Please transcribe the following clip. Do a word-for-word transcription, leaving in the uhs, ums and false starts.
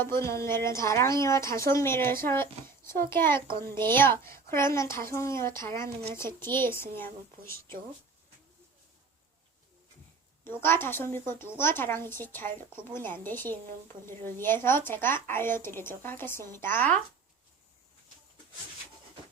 여러분, 오늘은 다랑이와 다솜이를 서, 소개할 건데요. 그러면 다솜이와 다랑이는 제 뒤에 있으니 한번 보시죠. 누가 다솜이고 누가 다랑이인지 잘 구분이 안 되시는 분들을 위해서 제가 알려드리도록 하겠습니다.